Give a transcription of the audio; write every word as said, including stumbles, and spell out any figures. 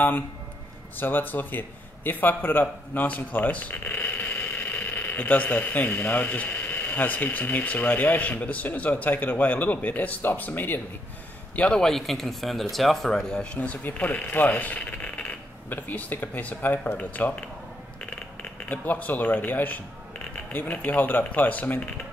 Um, so let's look here. If I put it up nice and close, it does that thing, you know, it just has heaps and heaps of radiation, but as soon as I take it away a little bit, it stops immediately. The other way you can confirm that it's alpha radiation is if you put it close, but if you stick a piece of paper over the top, it blocks all the radiation. Even if you hold it up close. I mean,